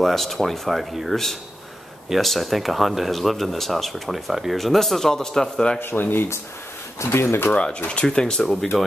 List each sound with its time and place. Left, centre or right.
0.0 s speech: centre
5.8 s speech: left
7.0 s speech: left
7.9 s speech: left
8.3 s speech: centre